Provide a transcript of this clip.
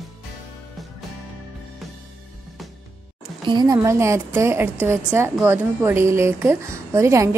ഇനി നമ്മൾ നേരത്തെ എടുത്തു വെച്ച ഗോതമ്പ് പൊടിയിലേക്ക് ഒരു 2